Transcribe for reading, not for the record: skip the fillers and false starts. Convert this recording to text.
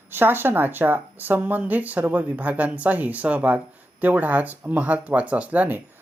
शासनाच्या संबंधित सर्व विभागांचाही सहभाग तेवढाच महत्त्वाचा असल्याने.